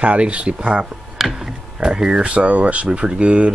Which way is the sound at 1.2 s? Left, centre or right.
Centre.